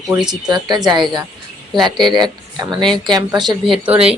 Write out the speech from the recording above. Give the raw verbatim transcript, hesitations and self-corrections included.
পরিচিত একটা জায়গা। ফ্ল্যাটের এক মানে ক্যাম্পাসের ভেতরেই।